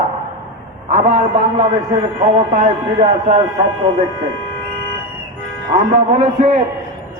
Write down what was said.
আবার বাংলাদেশের ক্ষমতায় ফিরে আসার স্বপ্ন দেখছে। আমরা বলেছি।